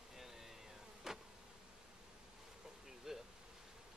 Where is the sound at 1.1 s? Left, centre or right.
Centre.